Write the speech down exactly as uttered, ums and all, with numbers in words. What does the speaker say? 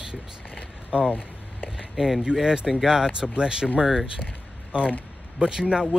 Um, and you asking God to bless your marriage, um, but you're not willing.